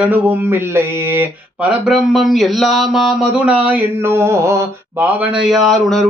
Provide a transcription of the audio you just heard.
அணுவும் இல்லை. பரபிரம்மம் எல்லாமா மதுனா என்னோ பாவனையார் உணர்.